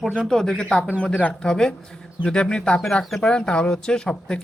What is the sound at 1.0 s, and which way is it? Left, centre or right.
Speech, left.